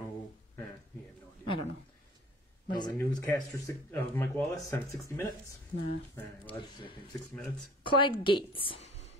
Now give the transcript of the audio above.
You have no idea. I don't know. Know the newscaster of Mike Wallace on 60 Minutes? Nah. All right, well, I just nicknamed 60 Minutes. Clyde Gates.